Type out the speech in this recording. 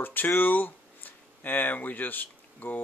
2, and we just go